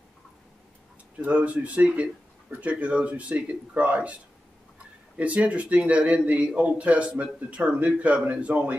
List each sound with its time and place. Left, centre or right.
1.2 s a man's voice: centre